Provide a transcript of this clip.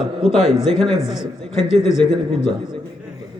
কোথায়? যেখানে খাইতে যেখানে খুঁজা।